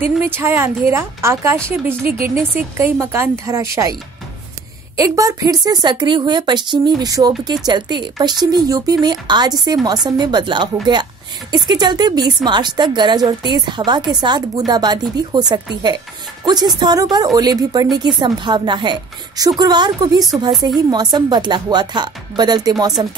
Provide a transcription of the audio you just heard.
दिन में छाया अंधेरा, आकाशीय बिजली गिरने से कई मकान धराशायी। एक बार फिर से सक्रिय हुए पश्चिमी विक्षोभ के चलते पश्चिमी यूपी में आज से मौसम में बदलाव हो गया। इसके चलते 20 मार्च तक गरज और तेज हवा के साथ बूंदाबांदी भी हो सकती है। कुछ स्थानों पर ओले भी पड़ने की संभावना है। शुक्रवार को भी सुबह से ही मौसम बदला हुआ था। बदलते मौसम।